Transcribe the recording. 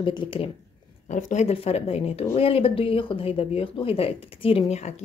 الكريم. عرفتوا هيدا الفرق بيناته؟ ويلي بده ياخد هيدا بياخده، هيدا كتير منيح أكيد.